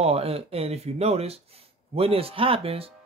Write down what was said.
And if you notice, when this happens,